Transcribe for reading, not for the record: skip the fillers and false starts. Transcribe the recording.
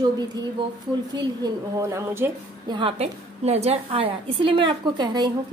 जो भी थी वो फुलफिल होना मुझे यहाँ पे नज़र आया। इसलिए मैं आपको कह रही हूँ।